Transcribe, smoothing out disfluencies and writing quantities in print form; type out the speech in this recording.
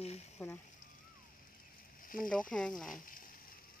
พุ้นนะ มันดกแฮงหลาย